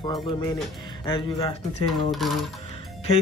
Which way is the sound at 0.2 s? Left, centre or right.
Centre.